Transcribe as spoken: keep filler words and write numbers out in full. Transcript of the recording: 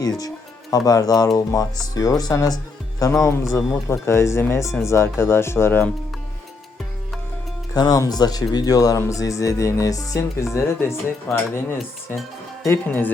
İlk haberdar olmak istiyorsanız kanalımızı mutlaka izlemelisiniz arkadaşlarım. Kanalımızdaki videolarımızı izlediğiniz için, bizlere destek verdiğiniz için hepinize.